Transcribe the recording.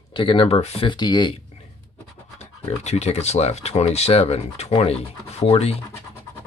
Ticket number 58. We have two tickets left. 27, 20, 40,